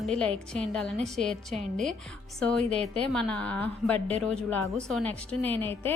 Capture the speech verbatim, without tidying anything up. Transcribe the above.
Like చేయండి, అలానే share చేయండి. సో ఇదైతే మన బర్త్డే రోజు vlog. So next నేనైతే.